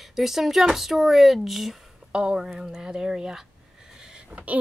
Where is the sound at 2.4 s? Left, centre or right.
Centre.